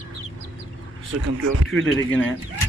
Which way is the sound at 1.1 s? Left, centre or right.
Right.